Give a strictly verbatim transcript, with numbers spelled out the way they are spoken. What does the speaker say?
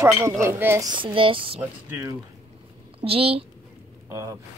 Probably Uh, this, this. Let's do G. Uh,